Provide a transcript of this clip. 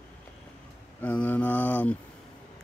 And then